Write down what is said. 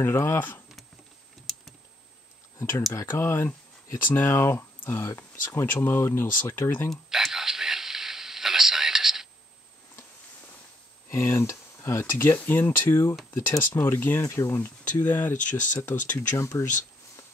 Turn it off and turn it back on. It's now sequential mode, and it'll select everything. Back off, man. I'm a scientist. And to get into the test mode again, if you want to do that, it's just set those two jumpers.